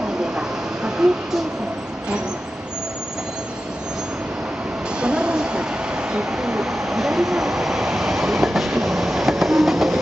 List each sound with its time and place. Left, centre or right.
0.4 s vehicle: centre
5.0 s a sound: centre
6.1 s vehicle: centre